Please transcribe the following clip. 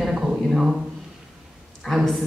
Pinnacle, you know. I was